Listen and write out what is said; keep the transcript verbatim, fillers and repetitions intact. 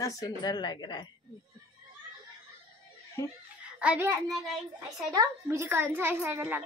सुंदर लग रहा है। अभी हमने guys eye shadow, मुझे कौन सा आई शैडो लगा?